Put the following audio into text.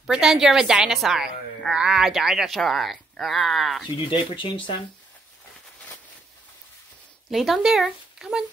Pretend you're a dinosaur. Ah, dinosaur. Ah. Should we do diaper change, Sam? Lay down there. Come on.